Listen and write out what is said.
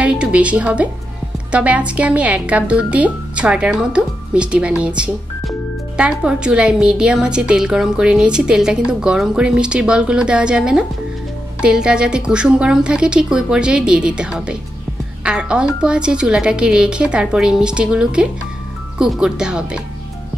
একটু বেশি হবে, তবে আজকে আমি 1 কাপ দুধ দিয়ে 6টার মতো মিষ্টি বানিয়েছি। তারপর চুলায় মিডিয়াম আঁচে তেল গরম করে নিয়েছি। তেলটা কিন্তু গরম করে মিষ্টির বলগুলো দেওয়া যাবে না, তেলটা যাতে কুসুম গরম থাকে ঠিক ওই পর্যায়ে দিয়ে দিতে হবে। আর অল্প আঁচে চুলাটাকে রেখে তারপর এই মিষ্টিগুলোকে কুক করতে হবে।